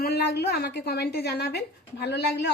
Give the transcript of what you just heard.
কেমন লাগলো আমাকে কমেন্টে জানাবেন। ভালো লাগলে।